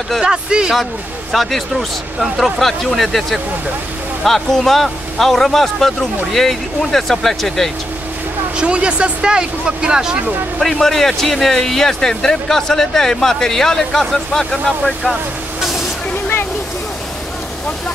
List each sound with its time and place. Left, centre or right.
0.2 s speech: centre
1.3 s speech: centre
8.5 s speech: centre
10.6 s speech: centre